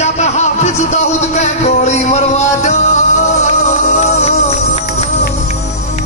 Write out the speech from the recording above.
हाफिज दाऊद के गोली मरवा दो।